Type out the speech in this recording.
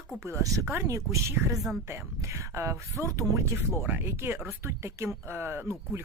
Купила шикарні кущі хризантем сорту мультифлора, які ростуть таким ну, кульками.